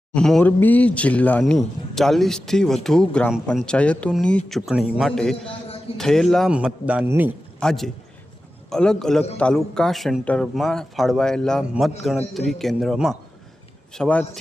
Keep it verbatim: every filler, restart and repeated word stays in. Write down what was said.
મોરબી જિલ્લાની ચાલીસથી વધુ ગ્રામ પંચાયતોની ચૂંટણી માટે થયેલા મતદાનની આજે અલગ અલગ તાલુકા સેન્ટરમાં ફાળવાયેલા મતગણતરી કેન્દ્રમાં સવારથી.